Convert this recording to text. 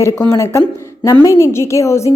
அனைவருக்கும் வணக்கம். நம்ம இன்னைக்கு ஜிகே ஹவுசிங்.